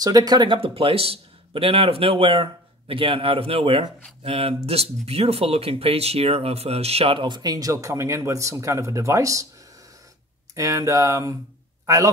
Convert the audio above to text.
So they're cutting up the place, but then out of nowhere, again, out of nowhere, this beautiful looking page here of a shot of Angel coming in with some kind of a device. And I love